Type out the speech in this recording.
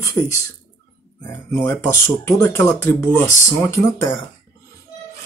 Fez. Né? Noé passou toda aquela tribulação aqui na terra.